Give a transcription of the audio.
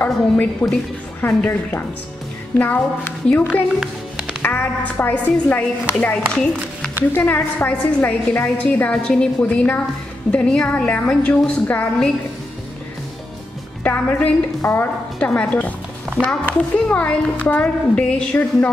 Or homemade puri 100 grams. Now you can add spices like elaichi. You can add spices like elaichi, dalchini, pudina, dhania, lemon juice, garlic, tamarind or tomato. Now cooking oil per day should not